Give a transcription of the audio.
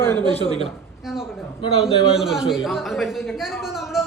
ഒന്ന് പരിശോധിക്കണം. ഞാൻ നോക്കട്ടെ. മേഡം, അത് ദയവായി ഒന്ന് പരിശോധിക്കണം. അത് പരിശോധിക്കണം. ഞാനിപ്പോ നമ്മുടെ